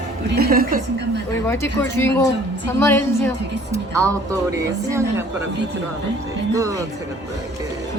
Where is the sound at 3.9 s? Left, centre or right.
Centre.